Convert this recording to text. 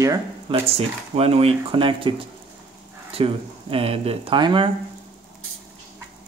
Here, let's see, when we connect it to the timer.